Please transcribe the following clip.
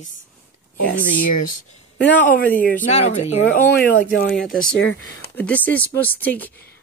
Over the years. Not over the years. Not over the years. We're only like doing it this year. But this is supposed to take.